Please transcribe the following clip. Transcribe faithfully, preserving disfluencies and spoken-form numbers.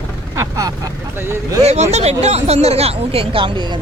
ఏముందో పెట్టాం తొందరగా. ఓకే, కామెడీ కదా.